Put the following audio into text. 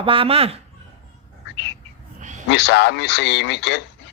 ว่ามา มี 3 มี 4 มี 7